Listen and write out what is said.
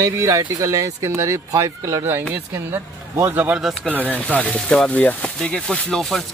भी आर्टिकल है इसके अंदर, ये 5 कलर आएंगे इसके अंदर, बहुत ज़बरदस्त कलर हैं सारे। इसके बाद भैया देखिए कुछ लोफर्स।